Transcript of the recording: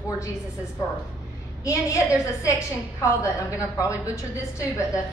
Before Jesus' birth. In it, there's a section called the, I'm going to probably butcher this too, but the